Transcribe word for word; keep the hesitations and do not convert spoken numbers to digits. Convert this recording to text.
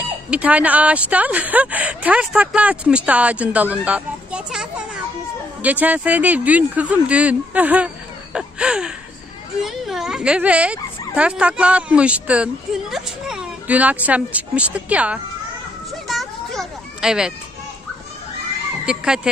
Bir tane ağaçtan ters takla atmıştı ağacın dalından. Evet, geçen sene atmıştım. Geçen sene değil, dün kızım, dün. Dün mü? Evet, ters takla atmıştın. Günlük ne? Dün akşam çıkmıştık ya. Şuradan tutuyorum. Evet. Dikkat et.